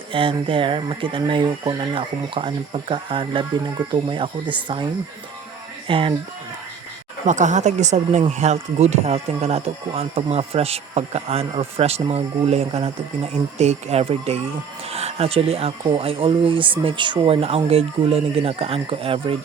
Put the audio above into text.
And there, makita na yo kung ano ako mukaan ng pagkaan, labi na gutomay ako this time. And makahatag isab ng health, good health yung kanato kuan pag mga fresh pagkaan or fresh na mga gulay ang kanato gina-intake every day. Actually ako, I always make sure na ang gulay na ginakaan ko every.